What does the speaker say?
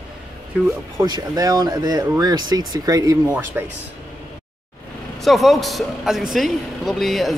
to push down the rear seats to create even more space. So folks, as you can see, lovely.